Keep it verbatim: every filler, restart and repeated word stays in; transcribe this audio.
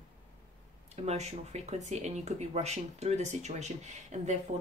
emotional frequency, and you could be rushing through the situation and therefore